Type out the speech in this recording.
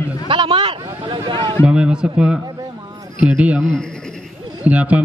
Bame Basappa KDM Japa.